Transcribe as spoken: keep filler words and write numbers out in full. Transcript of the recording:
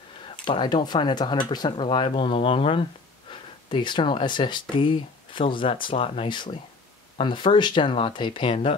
But I don't find it's one hundred percent reliable in the long run. The external S S D fills that slot nicely. On the first gen LattePanda,